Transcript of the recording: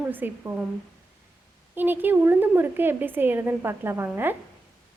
ருசிப்போம். இன்றைக்கி உளுந்து முறுக்கு எப்படி செய்கிறதுன்னு பார்க்கலாம் வாங்க.